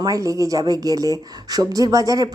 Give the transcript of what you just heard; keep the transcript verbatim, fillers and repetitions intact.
সময় লেগে যাবে গেলে। সবজির বাজারে।